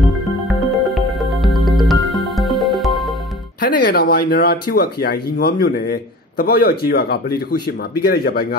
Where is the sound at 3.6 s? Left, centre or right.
Left.